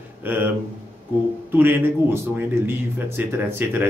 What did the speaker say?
ku tur hende gusta, un hende lif, etcetera, etcetera.